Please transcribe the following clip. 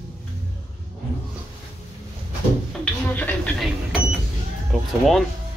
Doors opening. Go up to 1.